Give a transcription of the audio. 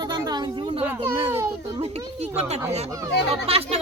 জানতাম আমি জীবন কি কথা। 5টা।